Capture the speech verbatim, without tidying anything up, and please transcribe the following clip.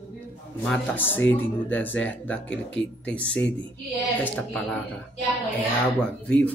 Mata a sede no deserto daquele que tem sede. Esta palavra é água viva.